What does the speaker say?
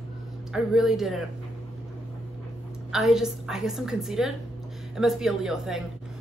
I really didn't. I guess I'm conceited. It must be a Leo thing.